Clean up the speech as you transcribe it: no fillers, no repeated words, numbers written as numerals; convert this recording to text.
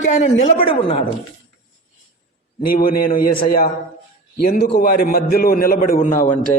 ఆయన నిలబడి ఉన్నాడు. నీవు నేను యేసయ్యా ఎందుకు వారి మధ్యలో నిలబడి ఉన్నావంటే,